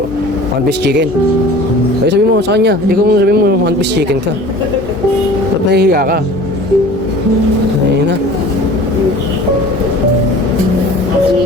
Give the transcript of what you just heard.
One piece chicken. Ay, sabi mo sa kanya, ikaw mo sabi mo one piece chicken ka. Ba't nahihiya ka? Ayun na.